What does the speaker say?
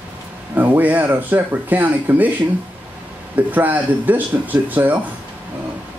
We had a separate county commission that tried to distance itself.